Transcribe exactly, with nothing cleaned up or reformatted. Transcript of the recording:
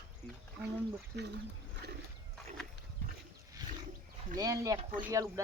આમ આમ બુક્કી. લે લે, ખોલી આલું.